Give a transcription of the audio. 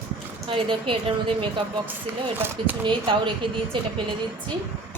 আর এই দেখো, এটার মধ্যে মেকআপ বক্স ছিল, এটা কিছু নেই, তাও রেখে দিয়েছি, এটা ফেলে দিচ্ছি।